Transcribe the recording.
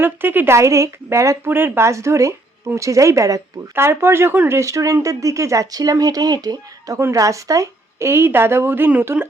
থেকে ডাইরেক্ট ব্যারাকপুরের বাস ধরে পৌঁছে যাই ব্যারাকপুর। তারপর যখন রেস্টুরেন্টের দিকে যাচ্ছিলাম হেঁটে হেঁটে, তখন রাস্তায় এই দাদা বৌদির নতুন